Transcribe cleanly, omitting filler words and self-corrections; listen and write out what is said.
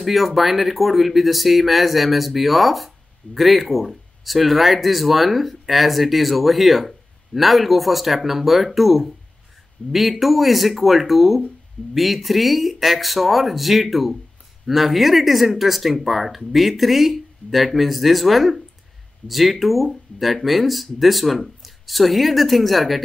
Of binary code will be the same as MSB of gray code. So we'll write this one as it is over here. Now we'll go for step number 2. B2 is equal to B3 XOR G2. Now here it is interesting part. B3, that means this one, G2, that means this one. So here the things are getting